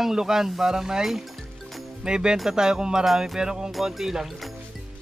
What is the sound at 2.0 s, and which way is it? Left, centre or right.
Speech, centre.